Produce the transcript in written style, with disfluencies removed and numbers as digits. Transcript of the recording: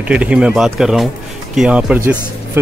ही मैं बात कर रहा हूँ कि यहाँ पर जिस